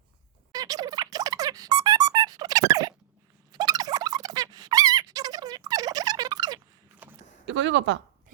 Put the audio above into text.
이거 읽어봐.